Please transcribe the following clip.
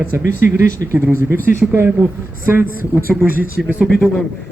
Ми всі грішники, друзі, ми всі шукаємо сенс у цьому житті. Ми собі думаємо,